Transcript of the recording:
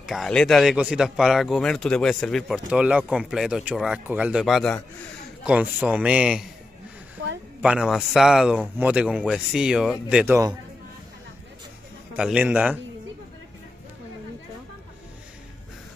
Caleta de cositas para comer, tú te puedes servir por todos lados, completo, churrasco, caldo de pata, consomé, pan amasado, mote con huesillo, de todo. Tan linda, ¿eh?